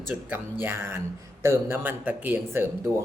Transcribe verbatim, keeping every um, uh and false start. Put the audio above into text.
จุดกำยาน เติมน้ำมันตะเกียงเสริมดวง